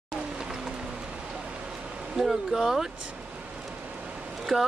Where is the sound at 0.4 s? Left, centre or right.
Centre.